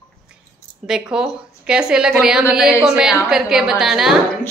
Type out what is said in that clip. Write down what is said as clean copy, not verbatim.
देखो कैसे लग रहे हैं हम, ये कमेंट करके बताना।